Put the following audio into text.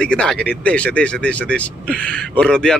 Não, querido, deixa, deixa, deixa, deixa. O Rodiano.